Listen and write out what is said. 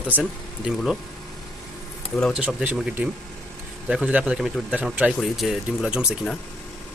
করতেছেন ডিমগুলো, এগুলো হচ্ছে সব দেশি মুরগির ডিম। তো এখন যদি আপনাদেরকে আমি একটু দেখানোর ট্রাই করি যে ডিমগুলো জমছে কিনা।